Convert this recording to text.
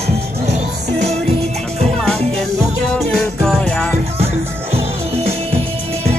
입술이 달콤하게 녹여줄 거야.